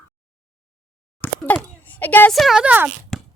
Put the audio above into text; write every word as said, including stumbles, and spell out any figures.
Gel. E, gelsene adam.